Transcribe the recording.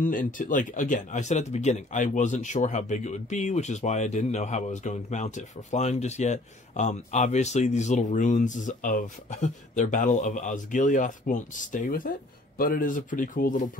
And like, again, I said at the beginning, I wasn't sure how big it would be, which is why I didn't know how I was going to mount it for flying just yet. Obviously, these little runes of their Battle of Osgiliath won't stay with it, but it is a pretty cool little